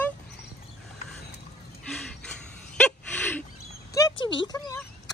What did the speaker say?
Get to me, come here.